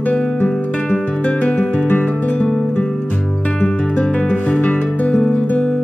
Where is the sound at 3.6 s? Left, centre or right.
Centre.